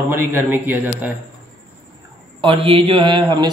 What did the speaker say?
Normally घर में किया जाता है। और ये जो है हमने।